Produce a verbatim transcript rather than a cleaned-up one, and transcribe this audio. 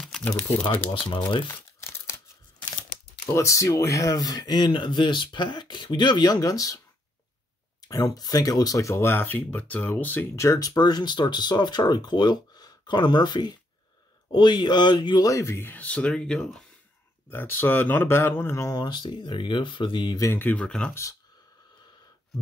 Never pulled a high gloss in my life. But let's see what we have in this pack. We do have Young Guns. I don't think it looks like the Laffy, but uh, we'll see. Jared Spurgeon starts us off. Charlie Coyle, Connor Murphy, Olli uh, Juolevi. So there you go. That's uh, not a bad one in all honesty. There you go for the Vancouver Canucks.